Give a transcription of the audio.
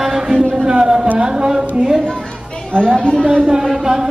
Nandito na sa harapan, all kids. Ayan, dito tayo sa harapan.